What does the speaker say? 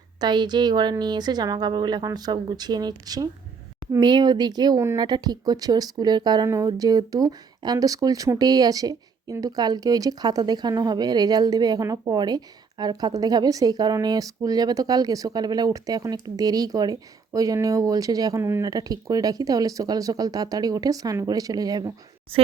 তাই যে এই ঘরে নিয়ে এসে জামা কাপড়গুলো এখন সব গুছিয়ে নিচ্ছি। মেয়ে ওদিকে ওড়নাটা ঠিক করছে ওর স্কুলের, কারণ ওর যেহেতু এখন তো স্কুল ছুটেই আছে, কিন্তু কালকে ওই যে খাতা দেখানো হবে, রেজাল্ট দেবে এখনও পরে, আর খাতা দেখাবে, সেই কারণে স্কুল যাবে তো কালকে সকালবেলা উঠতে এখন একটু দেরিই করে, ওই জন্যে ও বলছে যে এখন ওড়নাটা ঠিক করে রাখি, তাহলে সকাল সকাল তাড়াতাড়ি উঠে স্নান করে চলে যাব।